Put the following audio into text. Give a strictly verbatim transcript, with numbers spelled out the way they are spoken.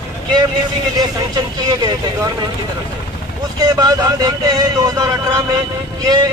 के M D C के लिए सैंक्शन किए गए थे गवर्नमेंट की तरफ से। उसके बाद हम देखते हैं दो हज़ार अठारह में ये।